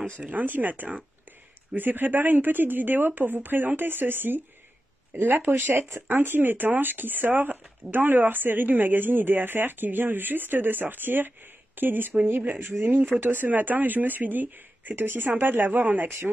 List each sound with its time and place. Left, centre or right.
0.2 s speech: right